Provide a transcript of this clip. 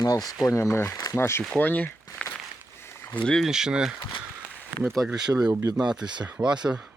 Канал з конями "Наші коні" з Рівненщини. Ми так вирішили об'єднатися. Вася.